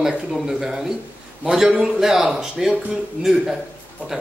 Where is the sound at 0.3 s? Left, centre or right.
Centre.